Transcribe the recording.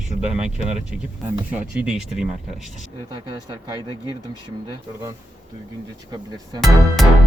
Şurada hemen kenara çekip ben bir şu açıyı değiştireyim arkadaşlar. Evet arkadaşlar, kayda girdim şimdi. Şuradan düzgünce çıkabilirsem.